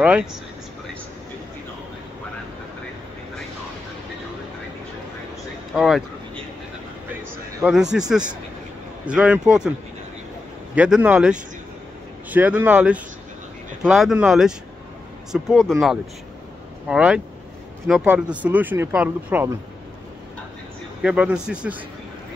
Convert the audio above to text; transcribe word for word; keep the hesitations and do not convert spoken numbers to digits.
Right? All right. Brothers and sisters, it's very important. Get the knowledge, share the knowledge, apply the knowledge, support the knowledge. All right? If you're not part of the solution, you're part of the problem. Okay, brothers and sisters?